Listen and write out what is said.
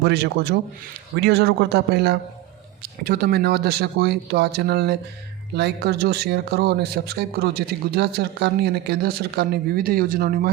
ભરી શકો છો. વિડીયો શરૂ કરતાં પહેલાં જો તમે નવા દર્શક હોય તો આ ચેનલને લાઇક કરજો, શેર કરો અને સબસ્ક્રાઈબ કરો, જેથી ગુજરાત સરકારની અને કેન્દ્ર સરકારની વિવિધ યોજનાઓની માહિતી.